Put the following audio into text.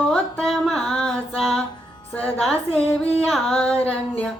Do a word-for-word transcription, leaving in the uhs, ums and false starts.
पुरुषोत्तमाचा सदा सेवी अरण्य.